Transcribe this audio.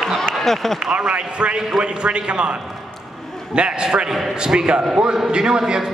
All right, Freddie, come on. Next, Freddie, speak up. Well, do you know what the